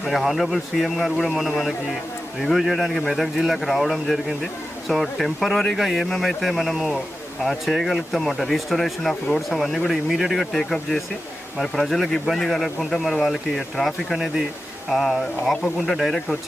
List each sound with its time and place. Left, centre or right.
0.0 s speech: centre